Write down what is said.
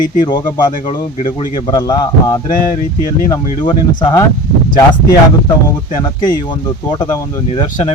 ರೀತಿ ರೋಗ ಬಾಧೆಗಳು ಗಿಡಗಳಿಗೆ ಬರಲ್ಲ. ಅದೇ ರೀತಿಯಲ್ಲಿ ನಮ್ಮ ಇಳುವರಿನೂ ಸಹ ಜಾಸ್ತಿ ಆಗುತ್ತಾ ಹೋಗುತ್ತೆ ಅನ್ನೋದಕ್ಕೆ ಈ ಒಂದು ತೋಟದ ಒಂದು ನಿದರ್ಶನ.